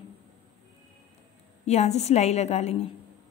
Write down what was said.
यहाँ से सिलाई लगा लेंगे।